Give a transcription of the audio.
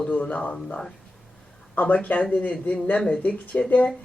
Olduğunu anlar. Ama kendini dinlemedikçe de.